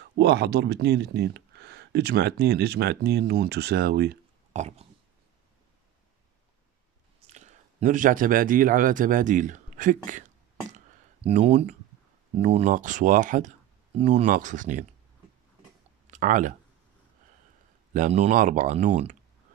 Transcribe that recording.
1 ضرب 2 2، اجمع 2 اجمع 2، نون تساوي 4. نرجع تباديل على تباديل، فك نون، نون ناقص 1، نون ناقص 2 على لام نون 4 نون.